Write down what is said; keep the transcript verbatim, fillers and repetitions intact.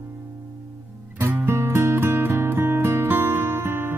(no speech)